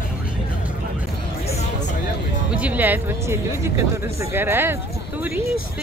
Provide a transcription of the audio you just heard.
Удивляют вот те люди, которые загорают, туристы.